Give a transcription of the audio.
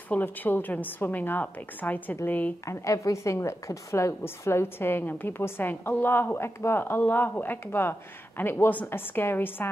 Full of children swimming up excitedly, and everything that could float was floating, and people were saying, Allahu Akbar, Allahu Akbar, and it wasn't a scary sound.